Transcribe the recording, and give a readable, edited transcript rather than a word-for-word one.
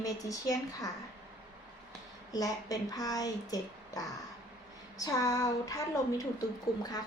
Magician ค่ะ และเป็นไพ่เจ็ดดาบ ชาวธาตุลมมิถุนตุลกุมค่ะ